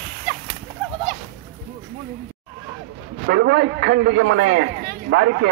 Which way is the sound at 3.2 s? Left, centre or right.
Right.